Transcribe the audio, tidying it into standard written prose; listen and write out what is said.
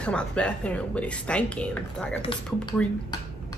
Come out the bathroom with it stinking. So I got this Poo-Pourri.